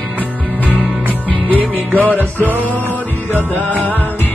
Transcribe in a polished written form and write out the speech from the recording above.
Y mi corazón idiota.